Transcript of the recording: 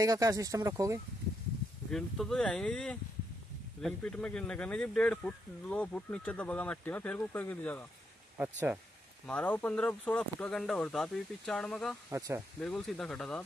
का क्या सिस्टम रखोगे? गिर तो यही नहीं जी, रिंग पीट में गिरने करने जी 1.5 फुट 2 फुट नीचे दबेगा मट्टी में, फिर कुकर गिर जाएगा। अच्छा। हमारा वो 15-16 फुट का गंडा और था पीछे में का। अच्छा। बिल्कुल सीधा खड़ा था।